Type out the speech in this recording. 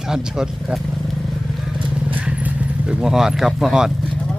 จารย์ชด ถึงมาหอดครับมาหอด